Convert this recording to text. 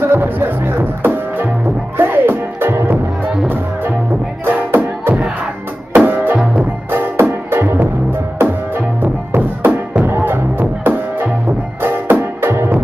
Hey!